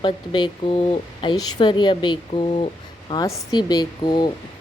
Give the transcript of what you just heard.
ಸಂಪತ್ತು ಬೇಕು, ಐಶ್ವರ್ಯ ಬೇಕು, ಆಸ್ತಿ ಬೇಕು.